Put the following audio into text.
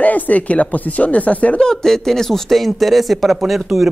Parece que la posición de sacerdote tienes usted interés para poner tu